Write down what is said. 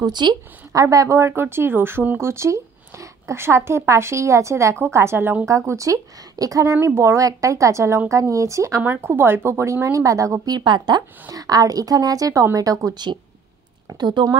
কুচি, আর ব্যবহার করছি রসুন কুচি, সাথে পাশেই আছে দেখো কাঁচা লঙ্কা কুচি। এখানে আমি বড় একটাই কাঁচা লঙ্কা নিয়েছি, আমার খুব অল্প পরিমাণই বাঁধাকপির পাতা। আর এখানে আছে টমেটো কুচি। তো তোমার